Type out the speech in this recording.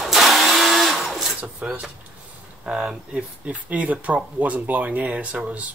That's a first. If either prop wasn't blowing air, so it was